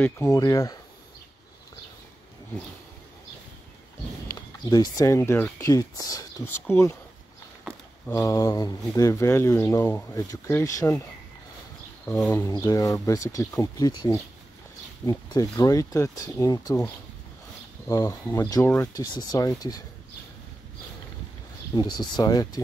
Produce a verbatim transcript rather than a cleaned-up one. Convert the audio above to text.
Prekmurje. They send their kids to school. Uh, they value, you know, education. Um, they are basically completely integrated into uh, majority society, in the society.